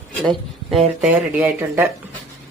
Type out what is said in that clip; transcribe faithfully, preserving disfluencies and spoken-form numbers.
ഇവിടെ നേരത്തെ റെഡിയായിട്ടുണ്ട്.